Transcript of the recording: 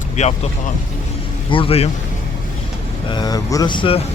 Bir hafta falan buradayım. Burası.